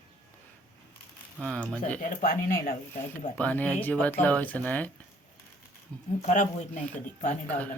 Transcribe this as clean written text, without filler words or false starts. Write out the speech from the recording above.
हां, म्हणजे त्याला पाणी नाही लावायचं अजिबात. पाणी अजिबात ते पक्का लावायचं नाही. होतं. मग खराब होत नाही कधी पाणी लावलं.